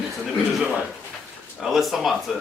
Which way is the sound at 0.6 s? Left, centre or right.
Centre.